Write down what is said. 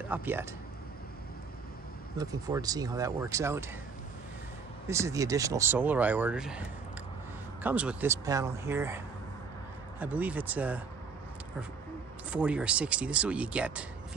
Up yet. Looking forward to seeing how that works out. This is the additional solar I ordered. Comes with this panel here. I believe it's a 40 or 60. This is what you get if